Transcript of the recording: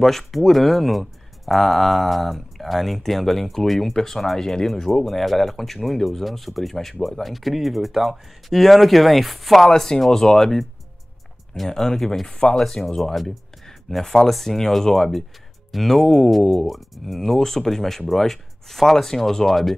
Bros por ano a Nintendo ela inclui um personagem ali no jogo, né? A galera continua endeusando Super Smash Bros. Tá incrível e tal. E ano que vem, fala-se em Ozob. Né? Ano que vem, fala-se em Ozob. Né? Fala-se em Ozob no Super Smash Bros. Fala-se em Ozob.